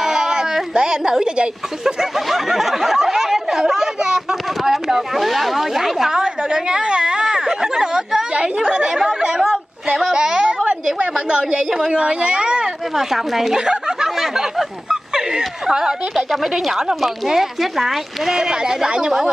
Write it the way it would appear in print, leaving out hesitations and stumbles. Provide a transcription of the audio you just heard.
Để em thử cho chị. Để em thử cho. Thôi không được. Thôi giải thôi, đừng có ngán à. Không có được á. Vậy nhưng mà đẹp không? Đẹp không? Đẹp không? Đẹp. Có em chị của em mặc đồ vậy nha mọi người nha. Cái màu sọc này. Thôi thôi tiếp để cho mấy đứa nhỏ nó mừng. Tiếp, xếp lại. Xếp lại nha mọi người.